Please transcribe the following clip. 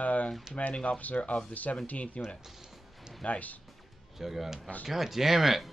commanding officer of the 17th unit. Nice. Still got him. Oh, god damn it.